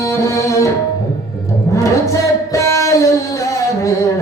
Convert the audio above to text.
ಗುರುಚಟ್ಟ ಎಲ್ಲ.